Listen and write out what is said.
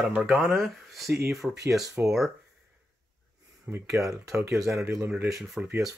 A Morgana CE for PS4. We got Tokyo Xanadu Limited Edition for the PS4.